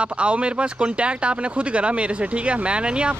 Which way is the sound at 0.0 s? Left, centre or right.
Right.